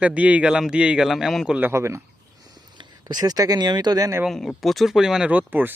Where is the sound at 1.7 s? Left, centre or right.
Right.